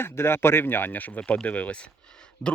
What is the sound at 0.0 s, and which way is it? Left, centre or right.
Speech, left.